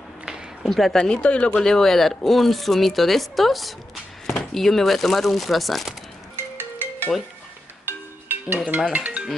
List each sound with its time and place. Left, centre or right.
0.7 s speech: centre
1.0 s speech: left
1.6 s speech: centre
6.3 s music: right
8.9 s speech: right